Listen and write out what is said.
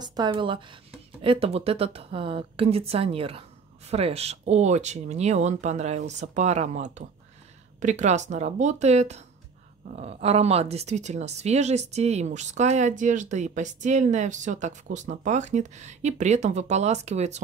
Оставила. Это вот этот кондиционер Fresh. Очень мне он понравился по аромату. Прекрасно работает. Аромат действительно свежести, и мужская одежда, и постельная, все так вкусно пахнет. И при этом выполаскивается.